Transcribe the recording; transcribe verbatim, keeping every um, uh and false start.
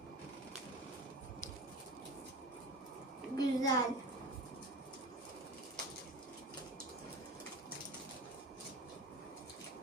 Güzel.